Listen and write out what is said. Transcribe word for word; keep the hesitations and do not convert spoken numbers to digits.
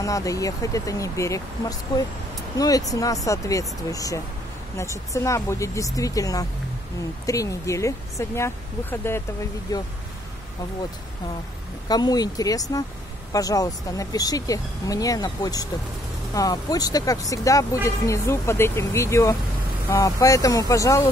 Надо ехать, это не берег морской, но и цена соответствующая. Значит, цена будет действительно три недели со дня выхода этого видео. Вот. Кому интересно, пожалуйста, напишите мне на почту. Почта, как всегда, будет внизу под этим видео. Поэтому, пожалуйста,